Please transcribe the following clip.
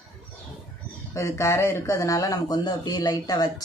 இப்போ இது கரை இருக்குது, அதனால் நமக்கு வந்து அப்படியே லைட்டாக வச்சு.